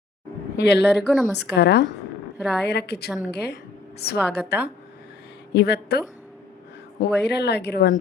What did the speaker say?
ಎಲ್ಲರಿಗೂ ನಮಸ್ಕಾರ. ರಾಯರ ಕಿಚನ್ಗೆ ಸ್ವಾಗತ. ಇವತ್ತು ವೈರಲ್ ಆಗಿರುವಂಥ.